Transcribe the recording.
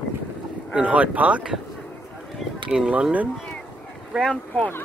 In Hyde Park, in London. Round Pond.